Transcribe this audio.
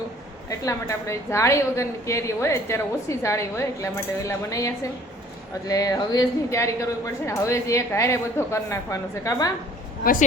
એટલા માટે આપણે જાળી વગરની કેરી હોય, અત્યારે ઓછી જાળી હોય એટલા માટે વહેલા બનાવ્યા છે. એટલે હવેજની તૈયારી કરવી પડશે ને, હવે જ એક હારે બધો કરી નાખવાનો છે કાબા પછી.